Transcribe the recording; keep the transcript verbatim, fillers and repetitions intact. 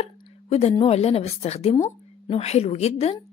وده النوع اللي أنا بستخدمه، نوع حلو جدا.